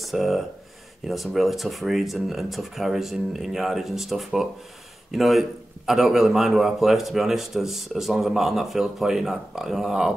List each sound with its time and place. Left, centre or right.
0.0 s speech: centre